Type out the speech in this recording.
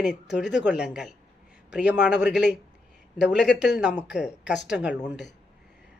தொழுது கொள்ளுங்கள். பிரியமானவர்களே, இந்த உலகத்தில் நமக்கு கஷ்டங்கள் உண்டு.